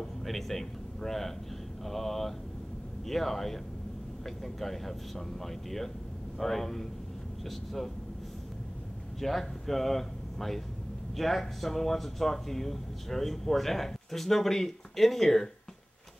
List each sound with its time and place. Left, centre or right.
0.2 s speech: centre
9.2 s speech: centre